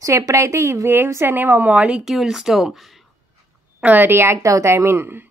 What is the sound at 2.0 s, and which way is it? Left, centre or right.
Speech, centre.